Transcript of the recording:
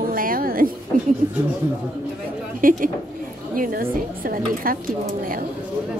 งแล้ว You know สิสวัสดีครับกี่โมงแล้ว